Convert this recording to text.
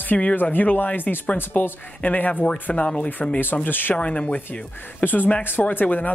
Few years I've utilized these principles and they have worked phenomenally for me, so I'm just sharing them with you. This was Max Forti with another